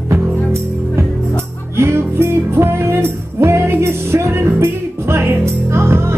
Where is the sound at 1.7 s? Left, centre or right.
Right.